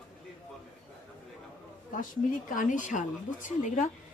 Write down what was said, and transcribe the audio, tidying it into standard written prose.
কাশ্মীরি কানি শাল, বুঝছেন? এগুলা।